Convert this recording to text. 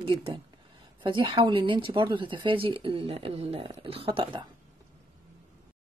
جدا. فدي حاولي ان انت برضو تتفادي الخطأ ده.